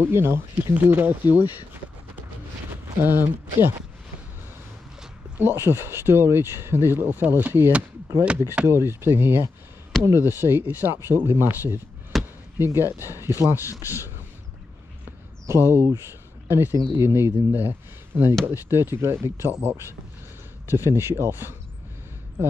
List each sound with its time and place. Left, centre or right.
0.0 s speech: right
2.7 s a sound: right
5.4 s speech: right
12.1 s basketball bounce: centre
12.5 s speech: right
13.7 s a man's voice: left
13.9 s a sound: right
15.4 s speech: right